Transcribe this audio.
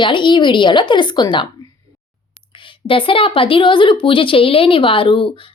ఈ వీడియోలో తెలుసుకుందాం. దసరా 10 రోజులు పూజ చేయలేని వారు.